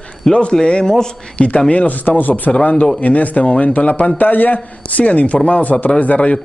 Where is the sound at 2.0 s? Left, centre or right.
Left.